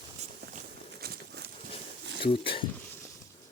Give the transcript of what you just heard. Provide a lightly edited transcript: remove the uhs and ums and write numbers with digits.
Тут.